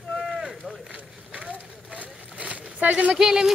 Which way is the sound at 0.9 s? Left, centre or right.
Right.